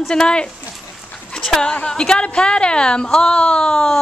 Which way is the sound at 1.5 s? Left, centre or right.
Centre.